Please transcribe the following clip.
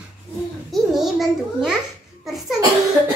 Ini bentuknya persegi.